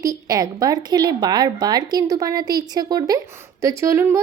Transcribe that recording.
একবার খেলে বারবার কিন্তু বানাতে ইচ্ছে করবে। তো চলুন।